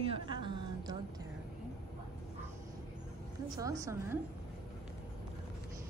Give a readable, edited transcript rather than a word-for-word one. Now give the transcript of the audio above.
Your dog there, okay? That's awesome, huh?